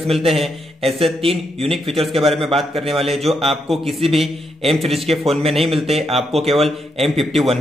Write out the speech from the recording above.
मिलते हैं। ऐसे तीन यूनिक फीचर्स के बारे में बात करने वाले हैं जो आपको किसी भी M series के फोन में नहीं मिलते, आपको केवल M51।